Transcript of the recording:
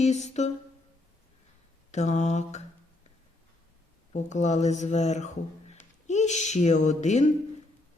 Тісто. Так, поклали зверху. І ще один.